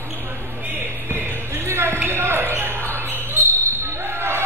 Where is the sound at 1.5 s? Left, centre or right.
Right.